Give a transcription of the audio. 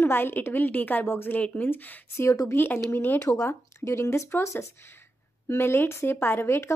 While it will decarboxylate, means CO2 भी eliminate होगा during this process. Mallet से pyruvate का